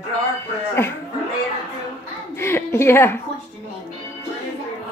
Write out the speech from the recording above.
Jar for later too. Yeah. Questioning.